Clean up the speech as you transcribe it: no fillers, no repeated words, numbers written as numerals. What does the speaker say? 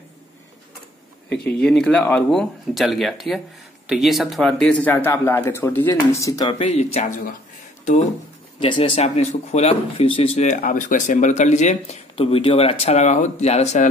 देखिए ये निकला और वो जल गया, ठीक है। तो ये सब थोड़ा देर से चार्ज था, आप लगा के छोड़ दीजिए, निश्चित तौर पे ये चार्ज होगा। तो जैसे जैसे आपने इसको खोला फिर से आप इसको असेंबल कर लीजिए। तो वीडियो अगर अच्छा लगा हो ज़्यादा से ज़्यादा।